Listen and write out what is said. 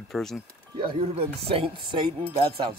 Person. Yeah, he would have been Saint Satan. That sounds.